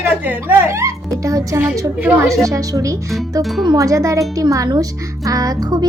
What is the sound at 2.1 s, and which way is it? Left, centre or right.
Speech, right.